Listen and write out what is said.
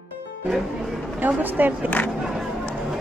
August 30.